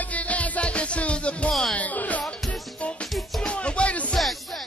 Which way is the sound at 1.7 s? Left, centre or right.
Left.